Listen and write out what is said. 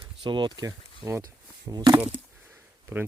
Солодке. От, тому сорт, в принципі,